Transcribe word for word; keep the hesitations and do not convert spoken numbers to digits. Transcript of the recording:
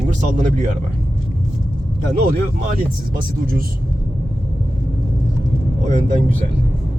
Sallanabiliyor araba. Yani ne oluyor? Maliyetsiz, basit, ucuz. O yönden güzel.